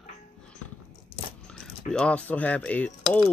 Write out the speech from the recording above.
We also have a